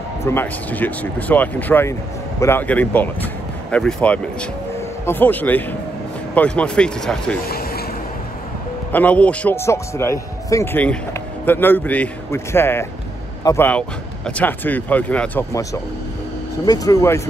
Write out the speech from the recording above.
From Max's Jiu-Jitsu, so I can train without getting bollocked every 5 minutes. Unfortunately, both my feet are tattooed. And I wore short socks today, thinking that nobody would care about a tattoo poking out the top of my sock. So mid-through way through